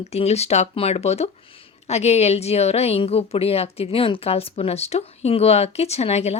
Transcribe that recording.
ತಿಂಗಳು ಸ್ಟಾಕ್ ಮಾಡ್ಬೋದು. ಹಾಗೆ LG ಅವರ ಇಂಗು ಪುಡಿ ಹಾಕ್ತಿದ್ದೀನಿ, ಒಂದು ಕಾಲು ಸ್ಪೂನಷ್ಟು ಇಂಗು ಹಾಕಿ ಚೆನ್ನಾಗೆಲ್ಲ.